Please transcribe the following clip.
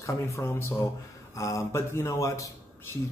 Coming from. So, but you know what? She